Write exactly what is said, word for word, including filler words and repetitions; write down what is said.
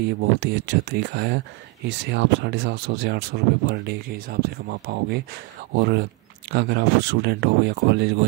ये बहुत ही अच्छा तरीका है, इससे आप साढ़े सात सौ से आठ सौ रुपये पर डे के हिसाब से कमा पाओगे। और अगर आप स्टूडेंट हो या कॉलेज।